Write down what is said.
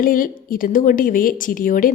ഇരുന്നു കൊണ്ട് ഇവയെ ചിരിയോടെ.